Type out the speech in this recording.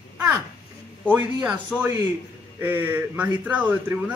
Ah, hoy día soy magistrado del Tribunal.